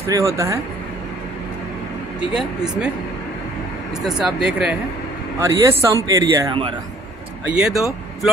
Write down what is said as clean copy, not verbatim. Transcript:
Spray होता है, ठीक है। इसमें इस तरह से आप देख रहे हैं। और ये सम्प एरिया है हमारा, और ये दो।